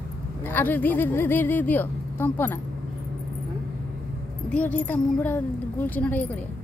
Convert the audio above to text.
ଆଉ ଟିକେ ଧୀରେ ଧୀରେ ଧୀରେ ଧୀରେ ଦିଅ, ତମ୍ପ ନା ଦିଅ ଟିକେ, ତା ମୁଣ୍ଡଟା ଗୋଲ ଚିହ୍ନଟା ଇଏ କରିବା।